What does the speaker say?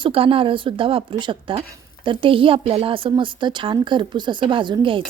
सुका नारळसुद्धा वापरू शकता. तर तेही आपल्याला असं मस्त छान खरपूस असं भाजून घ्यायचं.